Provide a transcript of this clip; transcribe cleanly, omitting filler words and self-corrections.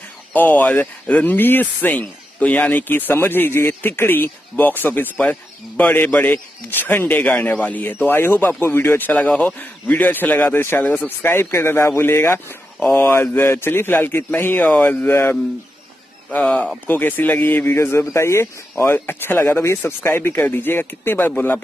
और रणवीर सिंह, तो यानी कि समझ लीजिए तिकड़ी बॉक्स ऑफिस पर बड़े बड़े झंडे गाड़ने वाली है। तो I hope आपको वीडियो अच्छा लगा हो। वीडियो अच्छा लगा तो इस चैनल को सब्सक्राइब करना ना भूलिएगा। और चलिए फिलहाल की इतना ही, और आपको कैसी लगी ये वीडियो जरूर बताइए, और अच्छा लगा तो भैया सब्सक्राइब भी कर दीजिएगा। कितनी बार बोलना।